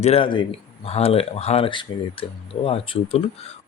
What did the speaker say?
ఇందిరాదేవి మహాలక్ష్మి ఏదైతే ఉందో ఆ చూపులు.